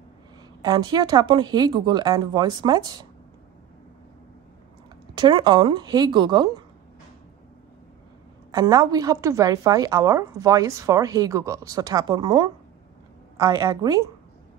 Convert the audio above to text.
And here tap on Hey Google and Voice Match. Turn on Hey Google. And now we have to verify our voice for Hey Google. So tap on more. I agree.